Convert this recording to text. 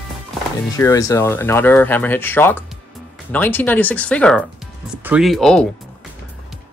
And here is another Hammerhead Shark. 1996 figure. It's pretty old.